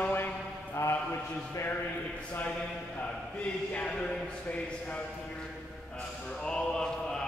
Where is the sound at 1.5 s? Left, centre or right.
Left.